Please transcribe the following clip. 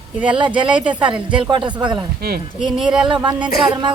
ಇದೆಲ್ಲ ಜಲ ಐತೆ ಸರ್, ಇಲ್ಲಿ ಜಲ್ ಕ್ವಾರ್ಟರ್ಸ್ ಬಗಲಾಗ. ಈ ನೀರೆಲ್ಲ ಬಂದ್ ನಿಂತ್ರೆ ಅದ್ರ ಮ್ಯಾಗ.